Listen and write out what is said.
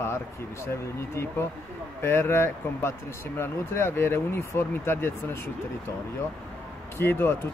Parchi, riserve di ogni tipo, per combattere insieme la nutria e avere uniformità di azione sul territorio. Chiedo a tutti